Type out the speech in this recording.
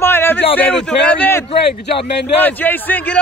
Come on, Evan. Good job, Evan Perry. You were great. Good job, Mendez. Come on, Jason. Get